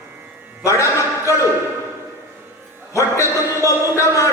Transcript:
ಬಡ ಮಕ್ಕಳು ಹೊಟ್ಟೆ ತುಂಬ ಊಟ.